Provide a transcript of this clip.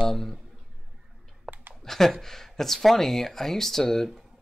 It's funny, I used to